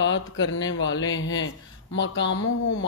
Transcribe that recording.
बात करने वाले हैं। मकामुहु।